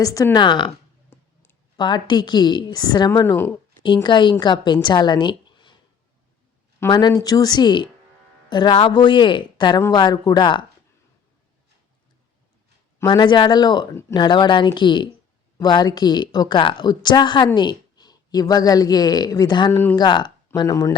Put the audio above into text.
చేస్తున్న పార్టీకి శ్రమను ఇంకా ఇంకా పెంచాలని, మనని చూసి రాబోయే తరం వారు కూడా మన జాడలో నడవడానికి వారికి ఒక ఉత్సాహాన్ని ఇవ్వగలిగే విధానంగా మనం ఉండాలి.